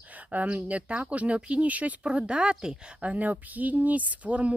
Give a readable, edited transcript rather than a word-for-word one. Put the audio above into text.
Також необхідність щось продати, необхідність сформувати.